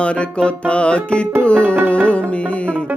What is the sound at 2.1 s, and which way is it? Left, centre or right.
Mantra, left.